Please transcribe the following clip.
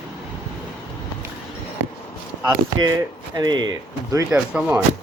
আজকে 2টার সময়।